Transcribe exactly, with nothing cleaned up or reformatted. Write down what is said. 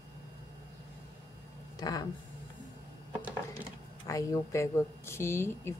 Tá? Aí, eu pego aqui e